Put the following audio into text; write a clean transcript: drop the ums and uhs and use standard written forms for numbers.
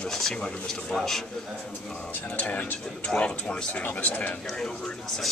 It seemed like he missed a bunch. 10, 12 of 22, he missed 10.